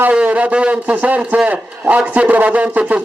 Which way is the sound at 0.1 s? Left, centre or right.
Right.